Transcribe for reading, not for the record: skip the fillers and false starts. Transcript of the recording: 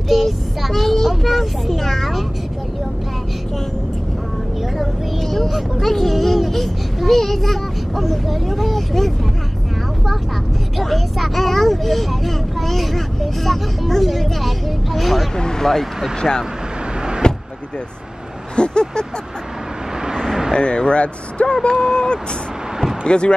Now. Parking like a champ. Look at this. Anyway, we're at Starbucks. You guys be ready?